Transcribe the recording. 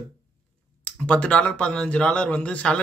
$10 $15 வந்து சேலரி.